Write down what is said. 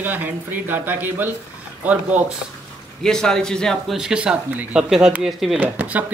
Hand free, data cable और box, ये सारी चीज़ें आपको इसके साथ मिलेगी। सबके साथ जीएसटी बिल है? सबके।